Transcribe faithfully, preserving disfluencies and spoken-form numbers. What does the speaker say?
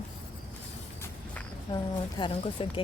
어, 다른 곳은.